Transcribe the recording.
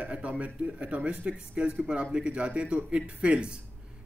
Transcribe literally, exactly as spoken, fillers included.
Atomistic scales के ऊपर आप लेके जाते हैं तो it fails.